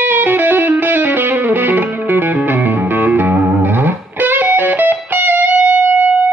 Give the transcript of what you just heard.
(no speech)